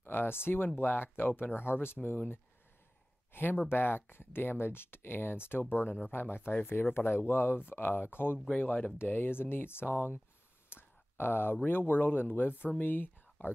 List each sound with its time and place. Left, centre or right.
0.0 s speech: left
3.3 s speech: left
8.5 s speech: left
10.7 s a sound: left
11.6 s speech: left